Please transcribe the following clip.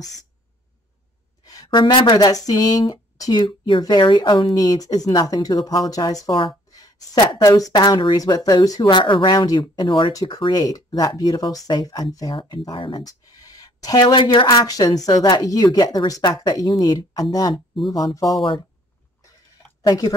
Remember that seeing to your very own needs is nothing to apologize for. Set those boundaries with those who are around you in order to create that beautiful, safe, and fair environment. Tailor your actions so that you get the respect that you need, and then move on forward. Thank you for